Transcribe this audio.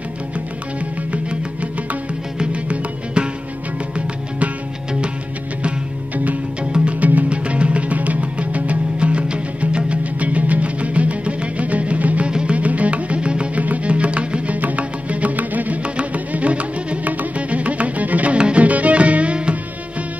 (no speech)